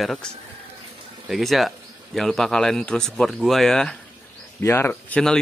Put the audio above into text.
Rex. Ya guys ya, jangan lupa kalian terus support gua ya, biar channel